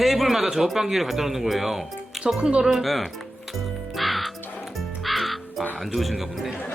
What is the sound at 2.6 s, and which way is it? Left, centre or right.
Speech, centre.